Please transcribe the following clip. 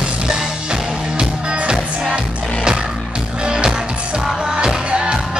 Protected, that's all I ever.